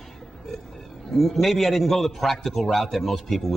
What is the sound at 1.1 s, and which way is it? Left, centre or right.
A man's voice, centre.